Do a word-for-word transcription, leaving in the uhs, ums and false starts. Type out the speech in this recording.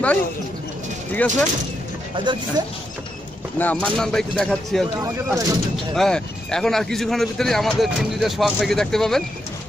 ভাই ঠিক আছে না, মান্নান ভাইকে দেখাচ্ছি আর কি। হ্যাঁ, এখন আর কিছুক্ষণের ভিতরেই আমাদের টিম লিডার সোহাগ ভাইকে দেখতে পাবেন।